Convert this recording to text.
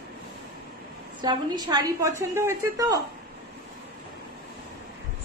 শ্রাবণী, শাড়ি পছন্দ হয়েছে তো?